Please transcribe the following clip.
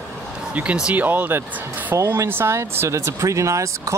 You can see all that foam inside, so that's a pretty nice.